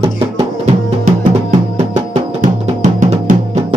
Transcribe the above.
(no speech)